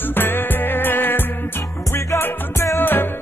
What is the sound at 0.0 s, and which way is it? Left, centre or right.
Music, left.